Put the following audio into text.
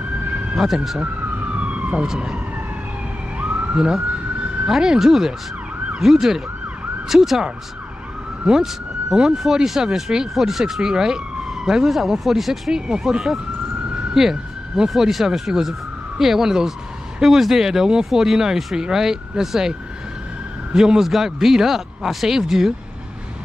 I think so. Probably tonight. You know? I didn't do this. You did it. 2 times. Once on 147th Street, 46th Street, right? Right, what was that? 146th Street? 145th? Yeah, 147th Street was, yeah, one of those. It was there, though, 149th Street, right? Let's say you almost got beat up. I saved you.